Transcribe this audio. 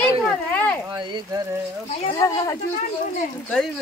घर है। हाँ, ये घर है। सही।